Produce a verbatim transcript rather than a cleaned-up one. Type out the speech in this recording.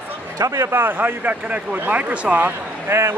Tell me about how you got connected with Microsoft and